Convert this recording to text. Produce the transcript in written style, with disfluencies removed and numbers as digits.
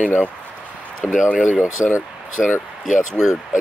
Now. Come down, here they go. Center, center. Yeah, it's weird.